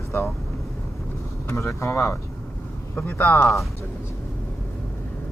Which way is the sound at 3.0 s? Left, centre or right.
Left.